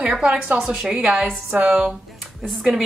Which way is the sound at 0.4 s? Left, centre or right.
Right.